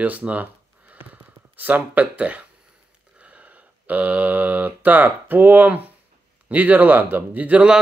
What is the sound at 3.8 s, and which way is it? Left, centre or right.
Speech, right.